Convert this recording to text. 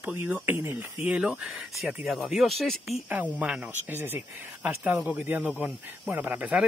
Podido en el cielo, se ha tirado a dioses y a humanos, es decir, ha estado coqueteando con, bueno, para empezar,